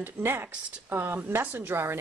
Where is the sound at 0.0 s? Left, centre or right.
Right.